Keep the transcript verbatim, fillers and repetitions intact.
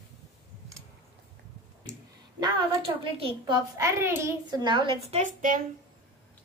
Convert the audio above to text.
Now our chocolate cake pops are ready. So now let's test them.